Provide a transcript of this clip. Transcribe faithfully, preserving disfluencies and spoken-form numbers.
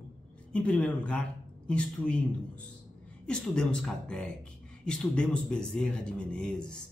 Em primeiro lugar, instruindo-nos. Estudemos Kardec, estudemos Bezerra de Menezes.